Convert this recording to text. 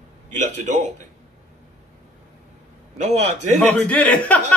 You left your door open. No, I didn't. No, we didn't.